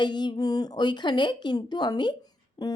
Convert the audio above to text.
ওইখানে কিন্তু আমি।